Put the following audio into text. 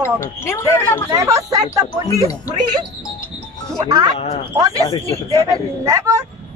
They will never set the police free to act honestly. They will never.